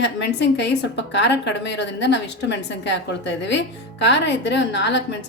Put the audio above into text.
ಮೆಣಸಿನ್ಕಾಯಿ ಸ್ವಲ್ಪ ಖಾರ ಕಡಿಮೆ ಇರೋದ್ರಿಂದ ನಾವು ಇಷ್ಟು ಮೆಣಸಿನ್ಕಾಯಿ ಹಾಕ್ಕೊಳ್ತಾ ಇದ್ದೀವಿ. ಖಾರ ಇದ್ದರೆ ಒಂದು 4 ಮೆಣಸಿನ್ಕಾಯಿ.